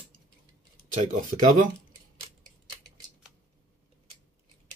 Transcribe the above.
Take off the cover.